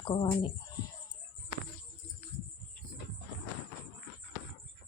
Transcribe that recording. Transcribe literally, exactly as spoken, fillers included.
కోవాలి.